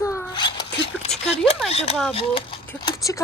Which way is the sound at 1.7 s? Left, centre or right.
Left.